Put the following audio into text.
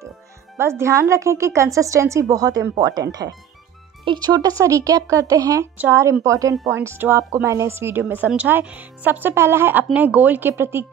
हो। बस ध्यान रखें कि कंसिस्टेंसी बहुत इंपॉर्टेंट है। एक छोटा सा रिकैप करते हैं चार इंपॉर्टेंट पॉइंट्स जो आपको मैंने इस वीडियो में समझाए। सबसे पहला है अपने गोल के प्रति।